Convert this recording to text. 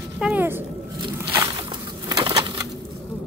There he is.